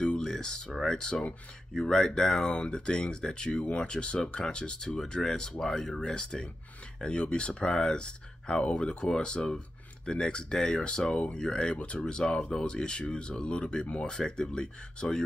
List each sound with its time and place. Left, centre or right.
0.2 s speech: centre
2.5 s speech: left
12.0 s speech: centre